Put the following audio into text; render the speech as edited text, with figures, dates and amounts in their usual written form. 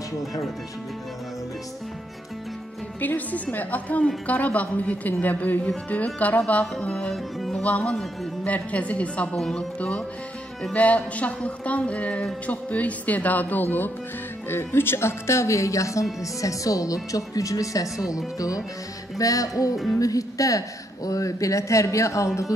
Heritage List. Bilirsinizmi, atam Qarabağ mühitində böyüyübdür. Qarabağ muğamın mərkəzi hesab olunubdur və uşaqlıqdan çox böyük istedadı olub. 3 oktavaya yaxın səsi olub, çox güclü səsi olubdur və o mühitdə belə tərbiyə aldığı.